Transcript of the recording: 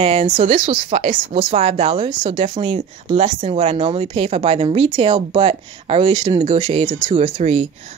And so this was $5, so definitely less than what I normally pay if I buy them retail, but I really should have negotiated to 2 or 3.